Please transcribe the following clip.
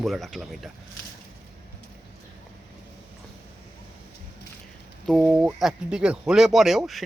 বলে রাখলাম এটা। তো অ্যাপ্লিকেবল হলে পরেও।